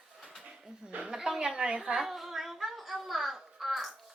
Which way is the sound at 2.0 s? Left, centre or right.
Centre.